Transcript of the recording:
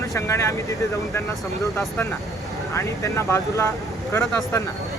अनुषंगाने आम्ही तिथे जाऊन त्यांना समजवत असताना आणि त्यांना बाजूला करत असताना.